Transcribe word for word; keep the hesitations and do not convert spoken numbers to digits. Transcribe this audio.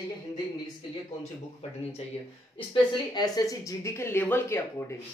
Hindi English के लिए कौन सी बुक पढ़नी चाहिए, specially S S C G D के लेवल के अकॉर्डिंग।